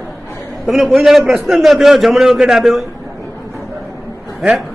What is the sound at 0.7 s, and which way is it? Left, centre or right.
A man's voice, centre.